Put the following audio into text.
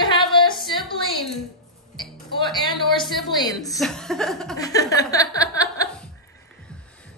Have a sibling or siblings?